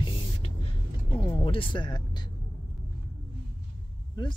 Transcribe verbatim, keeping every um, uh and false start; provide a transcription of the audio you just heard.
Paved. Oh, what is that? What is